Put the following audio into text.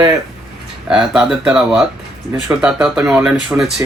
তাদের তেলাওয়াত, বিশেষ করে তার তেলাওয়াত আমি অনলাইনে শুনেছি।